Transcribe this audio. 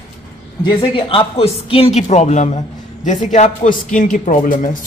जैसे कि आपको स्किन की प्रॉब्लम है, जैसे कि आपको स्किन की प्रॉब्लम है।